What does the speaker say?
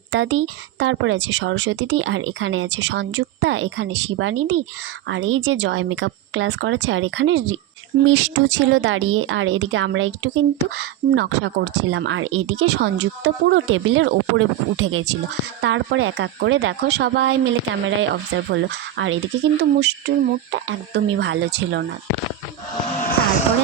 দীপ্তাদি, তারপরে আছে সরস্বতীদি, আর এখানে আছে সংযুক্তা, এখানে শিবানীদি, আর এই যে জয় মেকআপ ক্লাস করাচ্ছে, আর এখানে মিষ্টু ছিল দাঁড়িয়ে। আর এদিকে আমরা একটু কিন্তু নকশা করছিলাম, আর এদিকে সংযুক্তা পুরো টেবিলের ওপরে উঠে গেছিলো। তারপরে এক এক করে দেখো সবাই মিলে ক্যামেরায় অবজার্ভ হলো। আর এদিকে কিন্তু মিষ্টুর মুডটা একদমই ভালো ছিল না। তারপরে।